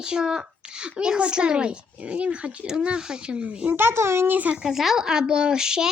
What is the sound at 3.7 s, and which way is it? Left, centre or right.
Speech, right.